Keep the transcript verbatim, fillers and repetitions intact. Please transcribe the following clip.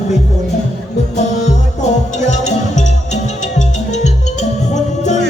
ไม่คนมึงมาตอกย้ำคนใจ